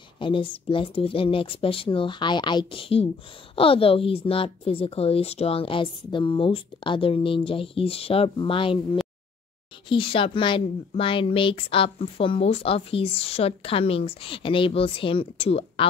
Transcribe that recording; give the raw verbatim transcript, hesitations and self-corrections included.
and is blessed with an exceptional high I Q. Although he's not physically strong as the most other ninja, his sharp mind His sharp mind, mind makes up for most of his shortcomings, enables him to